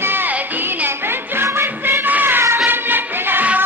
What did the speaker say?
نادينا. نجوم السماء غنت.